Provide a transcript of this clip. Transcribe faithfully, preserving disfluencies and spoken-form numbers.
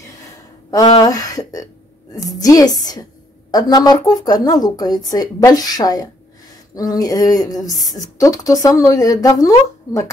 А, здесь одна морковка, одна луковица большая. Тот, кто со мной давно на